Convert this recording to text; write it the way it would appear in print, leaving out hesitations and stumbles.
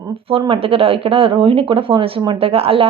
Phone ಮಾಡಿದಾಗ ಈ ಕಡೆ ರೋಹಿಣಿ ಕೂಡ ಫೋನ್ ರಿಸೀವ್ ಮಾಡಿದಾಗ ಅಲ್ಲ.